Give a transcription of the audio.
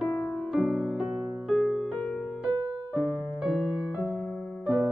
(no speech)